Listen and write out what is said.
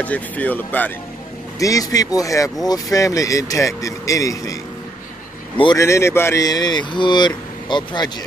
Feel about it. These people have more family intact than anything. More than anybody in any hood or project.